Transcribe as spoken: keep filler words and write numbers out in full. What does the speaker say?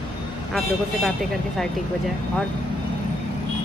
आप लोगों से बातें करके शायद ठीक हो जाए। और।